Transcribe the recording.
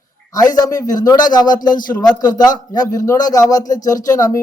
आयज आमी विर्नोडा गांवांतल्यान सुरवात करता. ह्या विर्नोडा गांवांतले चर्चेन आमी.